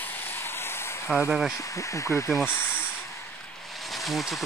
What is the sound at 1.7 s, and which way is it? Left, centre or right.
Speech, left.